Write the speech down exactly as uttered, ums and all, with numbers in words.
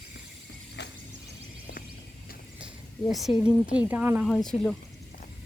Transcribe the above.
এবার সেই দিনকে এটা আনা হয়েছিল।